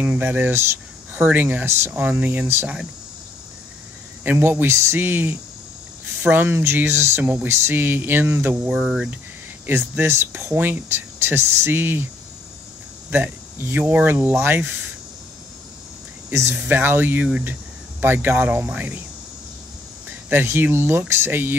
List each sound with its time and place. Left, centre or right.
0.0 s speech: right
1.7 s speech: right
2.0 s speech: right
2.4 s speech: right
4.2 s speech: right
8.6 s speech: centre
9.7 s speech: right
13.1 s speech: right
16.5 s speech: right
20.1 s speech: right